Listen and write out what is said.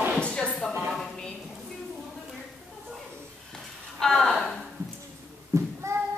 It's just the mom in me. It feels a little bit weird, but that's okay.